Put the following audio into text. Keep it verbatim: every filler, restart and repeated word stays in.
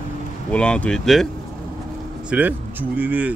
Hold on to it there. See there? Judy.